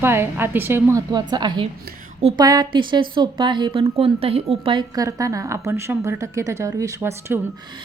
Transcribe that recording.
उपाय अतिशय महत्त्वाचा आहे. उपाय अतिशय सोपा आहे, पण कोणताही उपाय करताना आपण 100% त्याच्यावर विश्वास ठेवून.